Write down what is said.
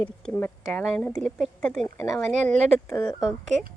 ശരിക്കും മറ്റാളാണ് അതിൽ പെട്ടത്, ഞാൻ അവനെ അല്ല എടുത്തത്. ഓക്കെ.